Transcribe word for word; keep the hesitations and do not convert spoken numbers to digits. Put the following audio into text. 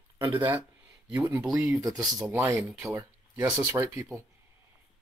Under that, you wouldn't believe that this is a lion killer. Yes, that's right, people.